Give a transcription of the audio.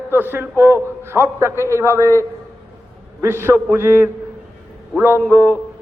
শিল্প সবটাকে এইভাবে বিশ্ব পুঁজির উলঙ্গ।